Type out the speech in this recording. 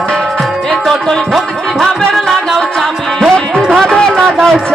এ টোটোই ভক্তি ভাবের লাগাও চাবি। ভক্তি ভাবে লাগাও।